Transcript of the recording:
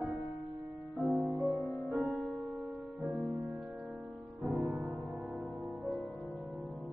(no speech)